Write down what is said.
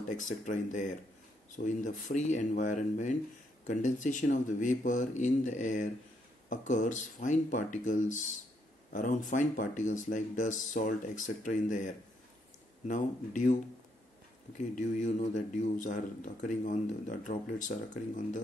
Etc. in the air. So in the free environment, condensation of the vapor in the air occurs fine particles around fine particles like dust, salt, etc. in the air. Now dew, okay, dew, you know that dews are occurring on the droplets are occurring on the